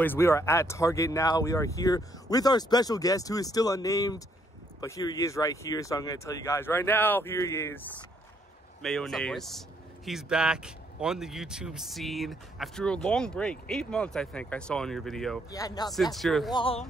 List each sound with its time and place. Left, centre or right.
0.0 s speech: centre
15.5 s speech: centre
15.9 s speech: centre
16.5 s speech: centre